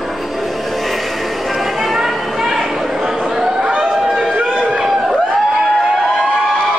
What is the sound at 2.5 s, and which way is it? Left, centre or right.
Chatter, centre.